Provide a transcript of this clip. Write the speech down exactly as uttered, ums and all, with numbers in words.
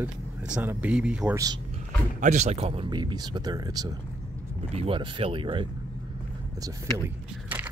It's not a baby horse. I just like calling them babies, but they're, it's a, it would be what, a filly, right? It's a filly.